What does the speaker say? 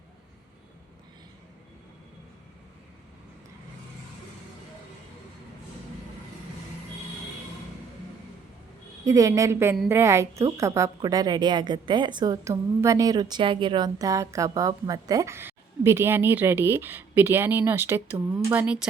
ಇದು ಎಣ್ಣೆಲಿ ಬೆಂದರೆ ಆಯಿತು, ಕಬಾಬ್ ಕೂಡ ರೆಡಿ ಆಗುತ್ತೆ. ಸೊ ತುಂಬಾ ರುಚಿಯಾಗಿರುವಂಥ ಕಬಾಬ್ ಮತ್ತು ಬಿರಿಯಾನಿ ರೆಡಿ. ಬಿರಿಯಾನಿನೂ ಅಷ್ಟೇ ತುಂಬಾ.